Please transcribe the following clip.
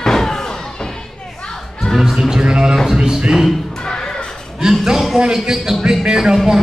Pulls the Juggernaut up to his feet. You don't want to get the big man up on.